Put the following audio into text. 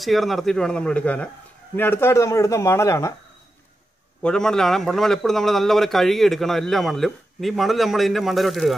ശീകരണം നടത്തിയിട്ട് വേണം നമ്മൾ എടുക്കാൻ. ഇനി അടുത്തായിട്ട് നമ്മൾ ഇടുന്ന മണലാണ്, പുഴമണലാണ്. മണൽ എപ്പോഴും നമ്മൾ നല്ലപോലെ കഴുകി എടുക്കണം എല്ലാ മണലും. ഇനി മണൽ നമ്മൾ ഇതിന്റെ മണ്ടലോട്ട് ഇടുക.